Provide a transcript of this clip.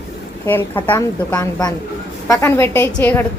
ఖేల్ ఖతం, దుకాన్ బంద్. పక్కన పెట్టే చేయగడు.